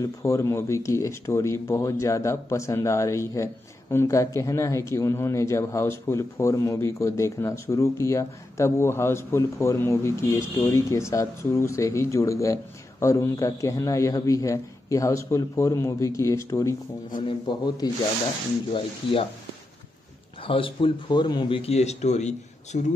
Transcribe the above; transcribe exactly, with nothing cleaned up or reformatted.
Four movie की story बहुत ज़्यादा पसंद आ रही है। उनका कहना है कि उन्होंने जब हाउसफुल फोर मूवी को देखना शुरू किया तब वो हाउसफुल फोर मूवी की स्टोरी के साथ शुरू से ही जुड़ गए और उनका कहना यह भी है कि हाउसफुल फोर मूवी की स्टोरी को उन्होंने बहुत ही ज़्यादा एंजॉय किया। हाउसफुल फोर मूवी की स्टोरी शुरू।